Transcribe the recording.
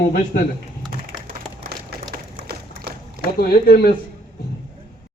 ಬಯಸ್ತೇನೆ. ಮತ್ತು AKMS.